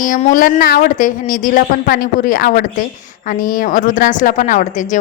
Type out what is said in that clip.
मुलांना आवडते, निधीला पण पाणीपुरी आवडते आणि रुद्रांशला पण आवडते.